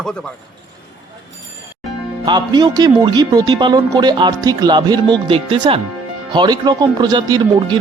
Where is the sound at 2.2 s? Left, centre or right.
Centre.